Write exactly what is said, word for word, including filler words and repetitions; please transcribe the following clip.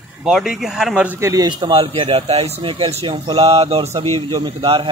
Body के हर मर्ज़ के लिए इस्तेमाल किया जाता है। इसमें कैल्शियम, फौलाद और सभी जो मिकदार है।